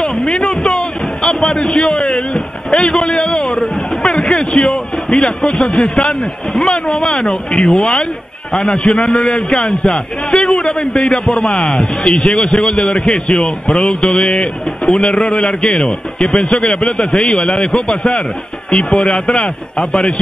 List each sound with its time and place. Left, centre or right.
0.3 s music: centre
2.8 s a sound: left
5.6 s a man's voice: left